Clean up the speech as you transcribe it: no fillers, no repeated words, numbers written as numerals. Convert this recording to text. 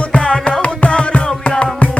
দাঁড়াও দাঁড়াও।